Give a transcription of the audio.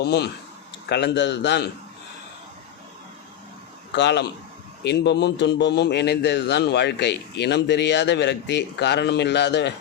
கலந்ததுதான் காலம். இன்பமும் துன்பமும் இணைந்ததுதான் வாழ்க்கை. இனம் தெரியாத விரக்தி, காரணமில்லாத.